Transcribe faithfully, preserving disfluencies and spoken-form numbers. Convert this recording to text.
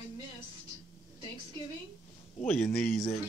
I missed Thanksgiving. Where your knees at?